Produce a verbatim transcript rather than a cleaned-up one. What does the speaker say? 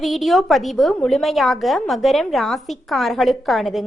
Video பதிவு முழுமையாக மகரம் ராசிக்காரர்களுக்கானது.